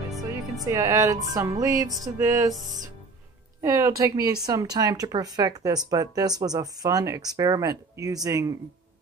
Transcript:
So you can see I added some leaves to this. It'll take me some time to perfect this, but this was a fun experiment using